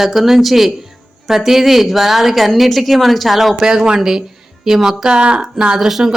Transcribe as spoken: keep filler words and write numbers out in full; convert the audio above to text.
దగ్గర నుంచి ప్రతిదీ జ్వరాలకి అన్నిటికీ మనకు చాలా ఉపయోగం అండి. ఈ మొక్క నా అదృష్టం.